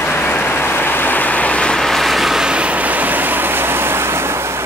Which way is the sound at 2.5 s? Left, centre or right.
Right.